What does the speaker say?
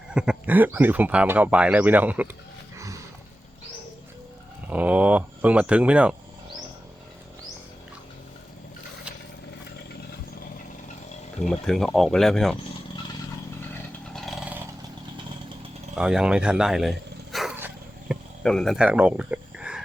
วันนี้ผมพามาเข้าป่าแล้วพี่น้อง โอ้เพิ่งมาถึงพี่น้อง เพิ่งมาถึงเขาออกไปแล้วพี่น้อง เอายังไม่ทันได้เลย ยังไม่ทันได้ดอก